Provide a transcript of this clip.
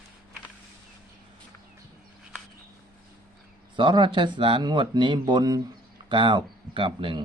สราชสารงวดนี้บน 9 กับ 1